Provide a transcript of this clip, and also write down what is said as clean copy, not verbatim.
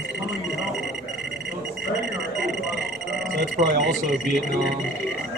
So that's probably also Vietnam.